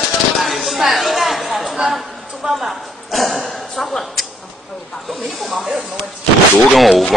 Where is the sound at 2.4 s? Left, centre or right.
Right.